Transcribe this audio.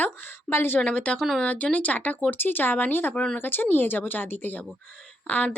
বালিশ বানাবে। তো এখন ওনার জন্যই চাটা করছি, চা বানিয়ে তারপর ওনার কাছে নিয়ে যাব, চা দিতে যাব। আর।